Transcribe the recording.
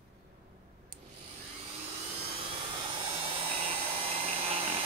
(no speech)